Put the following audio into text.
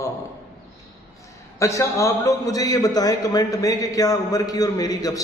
अच्छा, आप लोग मुझे ये बताएं कमेंट में कि क्या उमर की और मेरी गपशप।